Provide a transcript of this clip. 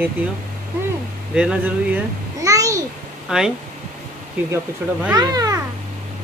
लेती हो? लेना जरूरी है? नहीं। आई क्योंकि आपका छोटा भाई है। हाँ।